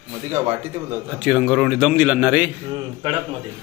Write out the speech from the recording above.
मध्ये काय वाटी ते बोलत. आजची रंगरवणी दम दिला ना रे. कडक मध्ये.